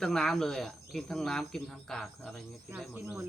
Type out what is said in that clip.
ทั้งน้ำเลยอ่ะ กินทั้งน้ำกินทั้งกากอะไรเงี้ยกินได้หมดเลย